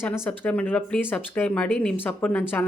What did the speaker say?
Channel subscribe ಮಾಡಿಲ್ಲ, please subscribe ಮಾಡಿ. ನಿಮ್ಮ ಸಪೋರ್ಟ್ ನನ್ನ ಚಾನಲ್.